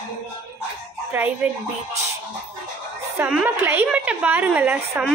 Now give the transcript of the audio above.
Private beach. செம்ம கிளைமேட்டை பாருங்களேன், செம்ம.